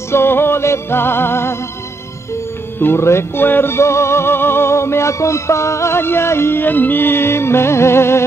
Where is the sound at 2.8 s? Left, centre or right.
Left.